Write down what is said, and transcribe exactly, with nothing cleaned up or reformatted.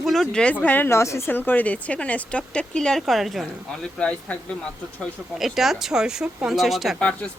গুলো ড্রেস ভাইরা লসে সেল করে দিচ্ছে, কারণ স্টকটা ক্লিয়ার করার জন্য। অনলি প্রাইস থাকবে মাত্র ছয়শো পঞ্চাশ। এটা ছয়শো পঞ্চাশ টাকা। পারচেজ।